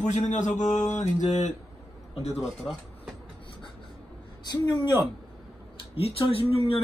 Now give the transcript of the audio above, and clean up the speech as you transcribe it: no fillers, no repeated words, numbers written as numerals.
보시는 녀석은 이제 언제 들어왔더라? 16년, 2016년에.